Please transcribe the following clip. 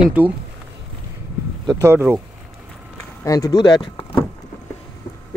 Into the third row, and to do that,